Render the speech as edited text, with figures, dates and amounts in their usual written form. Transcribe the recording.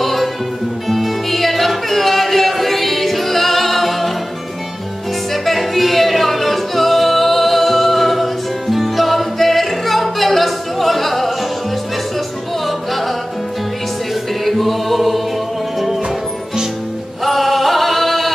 Y en las playas de Isla se perdieron los dos, donde rompen las olas, besó su boca y se entregó.